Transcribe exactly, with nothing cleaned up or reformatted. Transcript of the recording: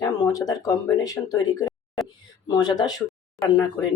মজাদার কম্বিনেশন তৈরি করে মজাদার শুটকি রান্না করে।